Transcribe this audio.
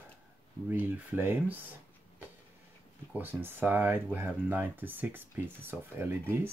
real flames, because inside we have 96 pieces of LEDs.